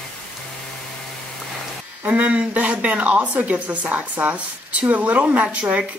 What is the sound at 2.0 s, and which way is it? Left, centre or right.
A woman's voice, right.